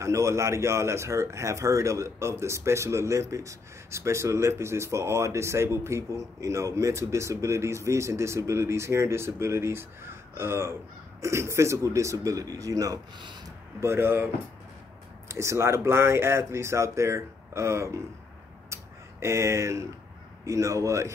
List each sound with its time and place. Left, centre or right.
0.0 s a man's voice: right
13.7 s a man's voice: right
18.7 s a sound: right
20.4 s a man's voice: right